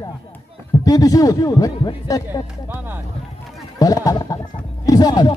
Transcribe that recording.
15 to shoot. Wala. Season.